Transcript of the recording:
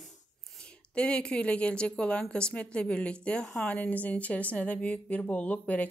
Deve yüküyle gelecek olan kısmetle birlikte hanenizin içerisine de büyük bir bolluk bereket.